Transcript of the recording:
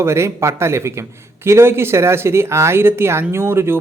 വരെ പട്ട ലഭിക്കും. കിലോയ്ക്ക് ശരാശരി 1500 രൂപ.